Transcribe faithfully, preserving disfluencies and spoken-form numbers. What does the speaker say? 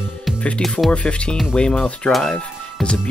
fifty-four fifteen Weymouth Drive is a